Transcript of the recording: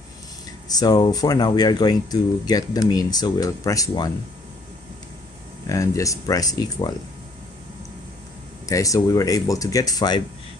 So for now, we are going to get the mean, so we'll press 1 and just press equal. Okay, so we were able to get 5.